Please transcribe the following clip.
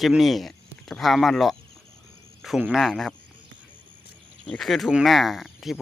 คลิปนี้จะพามาเลาะ ทุ่งนานะครับ นี่คือทุ่งนาที่